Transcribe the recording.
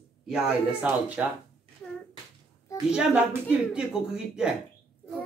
Yağ ile salça. Yiyeceğim bak, bitti bitti, koku gitti.